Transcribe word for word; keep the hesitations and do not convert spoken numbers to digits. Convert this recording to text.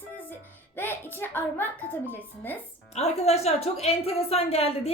Ve içine aroma katabilirsiniz. Arkadaşlar, çok enteresan geldi değil.